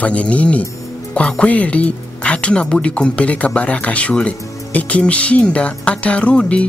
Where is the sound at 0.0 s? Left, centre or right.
Centre.